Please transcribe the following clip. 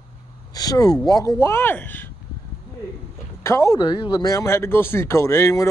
Shoot, Walker Wash. Coda. He was like, man, I'm gonna have to go see Coda. They ain't went.